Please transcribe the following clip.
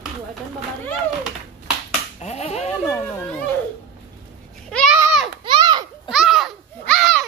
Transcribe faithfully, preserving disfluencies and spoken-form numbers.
Eh, no, no, no.